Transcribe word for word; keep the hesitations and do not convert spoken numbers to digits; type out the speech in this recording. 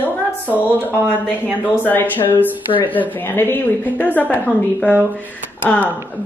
Still not sold on the handles that I chose for the vanity. We picked those up at Home Depot. Um,